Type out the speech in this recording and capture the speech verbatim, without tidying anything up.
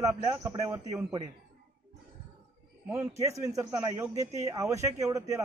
आपल्या कपड्यावरती येऊन पडेल. म्हणून केस विंचरताना योग्य ते आवश्यक एवढं तेल.